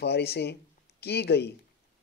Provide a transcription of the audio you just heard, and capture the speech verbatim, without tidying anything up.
सिफारिशें की गई।